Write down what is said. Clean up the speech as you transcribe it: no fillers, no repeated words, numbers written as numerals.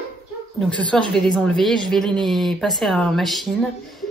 Donc ce soir, je vais les enlever, je vais les passer à la machine.